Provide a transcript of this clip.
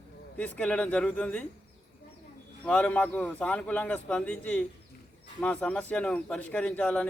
తీసుకెళ్లడం జరుగుతుంది. వారు మాకు సానుకూలంగా స్పందించి మా సమస్యను పరిష్కరించాలని.